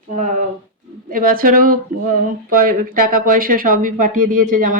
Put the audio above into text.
এবছরও টাকা পয়সা সবই পাঠিয়ে দিয়েছে জামাই।